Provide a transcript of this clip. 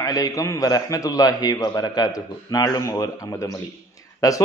அலைக்கும் வரஹ்மத்துல்லாஹி வபரகாத்துஹு. நாளும் ஓர் அமுதமொழி.